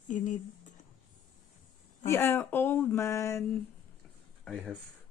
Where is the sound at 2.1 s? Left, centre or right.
Centre.